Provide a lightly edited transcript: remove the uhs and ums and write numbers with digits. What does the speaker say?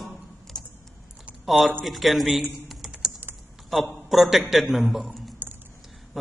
or it can be a protected member. Now